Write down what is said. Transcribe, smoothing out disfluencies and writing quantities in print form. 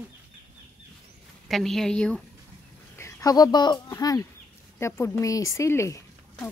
Can hear you. How about, han? Dapod mi sili.